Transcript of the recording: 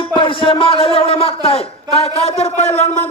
पैसे मागायला एवढं मागताय काय काय तर पैलवान.